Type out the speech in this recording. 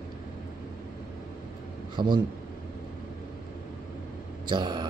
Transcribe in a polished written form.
함원. 자,